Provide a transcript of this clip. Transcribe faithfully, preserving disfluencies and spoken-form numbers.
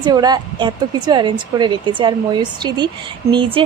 যে ওরা এত কিছু অ্যারেঞ্জ করে রেখেছে। আর ময়ূশ্রীদি নিজে।